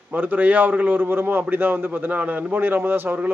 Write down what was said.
மருத்துவர் ஐயா அவர்கள் ஒரு புறமும் அப்படிதான் வந்து பார்த்தீங்கன்னா, ஆனால் அன்புமணி ராமதாஸ் அவர்கள்.